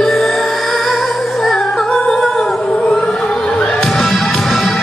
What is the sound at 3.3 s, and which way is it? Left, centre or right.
Music, centre.